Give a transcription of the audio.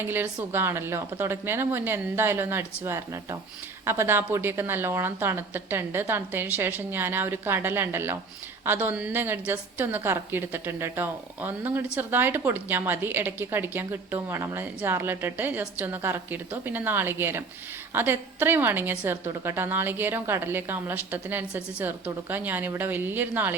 ഒരു സുഖമാണല്ലോ. അപ്പോൾ തുടക്കുന്നതിന് മുന്നേ എന്തായാലും ഒന്ന് അടിച്ചു വാരണം കേട്ടോ. അപ്പോൾ അത് ആ പൊടിയൊക്കെ നല്ലോണം തണുത്തിട്ടുണ്ട്. തണുത്തതിന് ശേഷം ഞാൻ ആ ഒരു കടലുണ്ടല്ലോ അതൊന്ന് ഇങ്ങോട്ട് ജസ്റ്റ് ഒന്ന് കറക്കി എടുത്തിട്ടുണ്ട് കേട്ടോ. ഒന്നും ഇങ്ങോട്ട് ചെറുതായിട്ട് പൊടിഞ്ഞാൽ മതി, ഇടയ്ക്ക് കടിക്കാൻ കിട്ടും വേണം. നമ്മൾ ജാറിലിട്ടിട്ട് ജസ്റ്റ് ഒന്ന് കറക്കിയെടുത്തു. പിന്നെ നാളികേരം അത് എത്രയും വേണമെങ്കിൽ ചേർത്ത് കൊടുക്കാം കേട്ടോ. നാളികേരവും കടലയൊക്കെ നമ്മളെ ഇഷ്ടത്തിനനുസരിച്ച് ചേർത്ത് കൊടുക്കുക. ഞാനിവിടെ വലിയൊരു